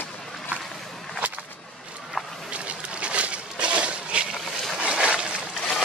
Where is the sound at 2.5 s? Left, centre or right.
Right.